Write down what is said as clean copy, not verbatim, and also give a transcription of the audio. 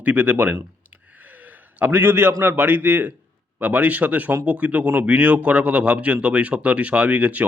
পেতে পারেন। আপনি যদি আপনার বাড়িতে বা বাড়ির সাথে সম্পর্কিত কোনো বিনিয়োগ করার কথা ভাবছেন, তবে এই সপ্তাহটি স্বাভাবিকের চেয়ে।